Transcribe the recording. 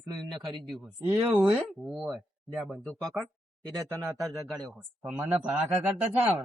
એમને ખરીદ્યું હોય. એવું એમ? હોય, લે આ બંદૂક પકડ, એટલે તને અત્યારે જગાડ્યો હોય. પણ મને ભડાકા કરતા છે આવડે.